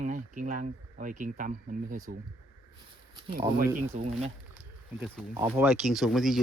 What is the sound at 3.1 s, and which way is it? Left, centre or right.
Speech, centre.